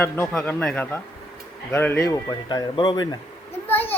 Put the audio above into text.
નોખા કરી નાખ્યા હતા, ઘરે લેવો પછી ટાયર, બરોબર ને?